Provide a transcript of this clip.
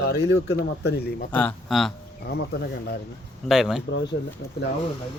കറിയിൽ വെക്കുന്ന മത്തനില്ലേ, മത്തൻ, ആ മത്തനൊക്കെ ഉണ്ടായിരുന്നു. ഉണ്ടായിരുന്നു. ഇപ്രാവശ്യം പ്ലാവ് ഉണ്ടായിരുന്നു.